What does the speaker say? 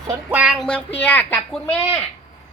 สวนกวางเมืองเพียกับคุณแม่